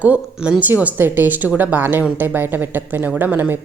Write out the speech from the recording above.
మంచిగా వస్తాయి, టేస్ట్ కూడా బాగానే ఉంటాయి. బయట పెట్టకపోయినా కూడా మనం.